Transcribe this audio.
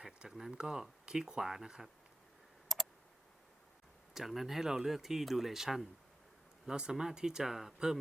Track จากนั้นก็คลิกขวานะครับ จากนั้นให้เราเลือกที่ duration เราสามารถที่จะเพิ่ม